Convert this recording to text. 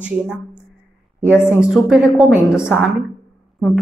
E assim, super recomendo, sabe? Com